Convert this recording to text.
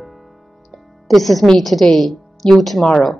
This is me today, you tomorrow.